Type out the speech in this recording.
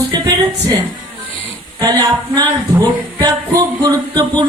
বুঝতে পেরেছেন? তাহলে আপনার ভোটটা খুব গুরুত্বপূর্ণ।